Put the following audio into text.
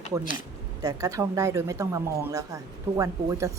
คนเนี่ย แต่ก็ท่องได้โดยไม่ต้องมามองแล้วค่ะ ทุกวันปูก็จะ